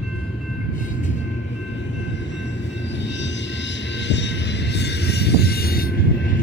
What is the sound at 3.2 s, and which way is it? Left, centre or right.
Vehicle, left.